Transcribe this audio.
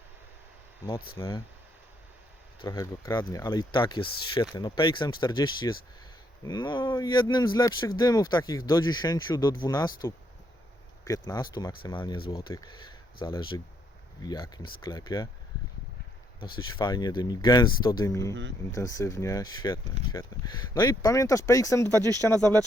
Mocny. Trochę go kradnie, ale i tak jest świetny. No PXM 40 jest no, jednym z lepszych dymów, takich do 10, do 12, 15 maksymalnie złotych. Zależy w jakim sklepie. Dosyć fajnie dymi, gęsto dymi, intensywnie, świetny, świetny. No i pamiętasz PXM 20 na zawleczkę?